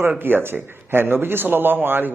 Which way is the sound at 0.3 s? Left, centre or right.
Right.